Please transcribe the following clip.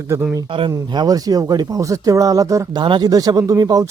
शकता तुम्ही, कारण ह्या वर्षी अवकाळी पाऊसच तेवढा आला तर धानाची दशा पण तुम्ही पाहू.